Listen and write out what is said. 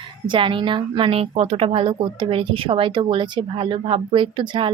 জানি না মানে কতটা ভালো করতে পেরেছি, সবাই তো বলেছে ভালো, ভাববো একটু ঝাল।